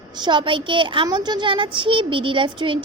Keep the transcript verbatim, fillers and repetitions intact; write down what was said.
সবাইকে আমন্ত্রণ জানাচ্ছি BD live twenty.